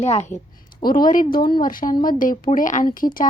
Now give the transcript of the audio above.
आहेत. उर्वरित 2 वर्षांमध्ये पुढे आणखी 4.